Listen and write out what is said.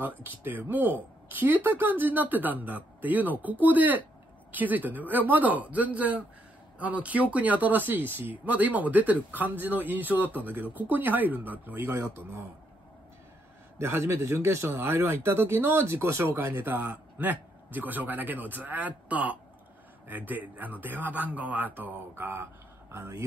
来て、もう消えた感じになってたんだっていうのをここで気づいたね。いや、まだ全然、記憶に新しいし、まだ今も出てる感じの印象だったんだけど、ここに入るんだってのが意外だったな。で、初めて準決勝の R1 行った時の自己紹介ネタ、ね。自己紹介だけど、ずーっと、で、電話番号はとか、